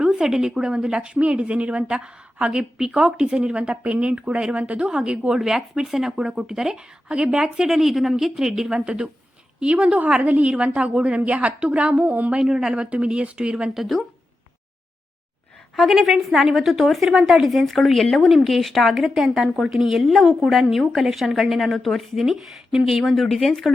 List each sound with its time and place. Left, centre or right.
0.1 s a woman's voice: centre
1.1 s a woman's voice: right
4.9 s a woman's voice: right
5.4 s a woman's voice: centre; by 12.0 s right
12.0 s speech: right
12.3 s a woman's voice: centre
12.8 s a woman's voice: right
13.7 s a woman's voice: centre
15.9 s a woman's voice: centre